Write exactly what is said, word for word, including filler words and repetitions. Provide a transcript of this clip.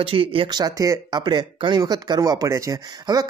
પછી એક સાથે આપણે ઘણી વખત કરવા પડે છે. હવે.